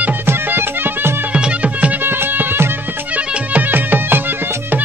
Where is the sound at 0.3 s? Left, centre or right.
Right.